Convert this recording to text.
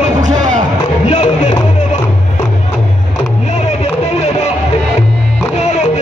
Yaro bai daure ba. Yaro bai daure ba. Yaro.